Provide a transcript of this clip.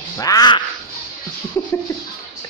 Ah!